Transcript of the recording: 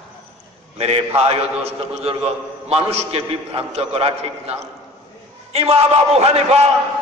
মেরে ভাই ও দোস্ত বুজুর্গ, মানুষকে বিভ্রান্ত করা ঠিক না। ইমাম আবু হানিফা।